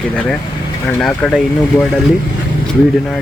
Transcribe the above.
ಇದ್ದಾರೆ. ಅಂಡ್ ಆ ಕಡೆ ಇನ್ನೂ ಬೋರ್ಡಲ್ಲಿ we do not.